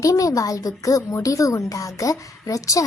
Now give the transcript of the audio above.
அடிமை வாழ்வுக்கு முடிவு உண்டாக இரட்ச.